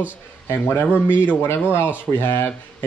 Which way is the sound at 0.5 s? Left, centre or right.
Left.